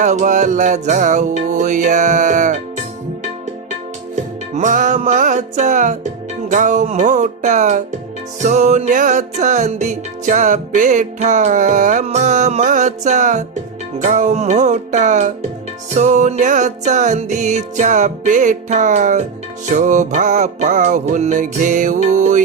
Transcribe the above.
गावाला जाऊया. मामाचा गाव मोठा, सोन्या चांदीच्या पेठा. मामाचा गाव मोठा, सोन्या चांदीच्या पेठा, शोभा पाहून घेऊ.